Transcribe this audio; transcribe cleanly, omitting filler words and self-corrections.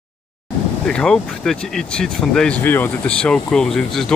Ik hoop dat je iets ziet van deze video, want het is zo cool om te zien. Het is